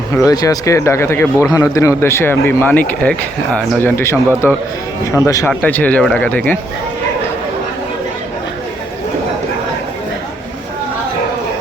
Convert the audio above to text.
রয়েছে আজকে ঢাকা থেকে বোরহানউদ্দিনের উদ্দেশ্যে এমবি মানিক 1। আর নৌযানটি সম্ভবত সন্ধ্যা 7টায় ছেড়ে যাবে ঢাকা থেকে।